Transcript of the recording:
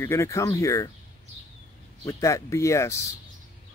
You're going to come here with that BS.